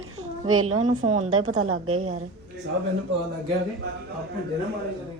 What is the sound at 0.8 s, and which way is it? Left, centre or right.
Speech, right.